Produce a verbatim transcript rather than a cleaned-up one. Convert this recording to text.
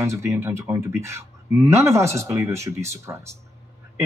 Of the end times are going to be. None of us as believers should be surprised.